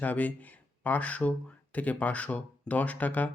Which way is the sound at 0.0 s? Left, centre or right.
Left.